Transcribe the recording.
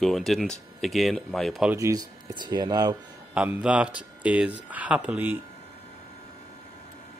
Ago and didn't. Again, my apologies. It's here now, and that is happily.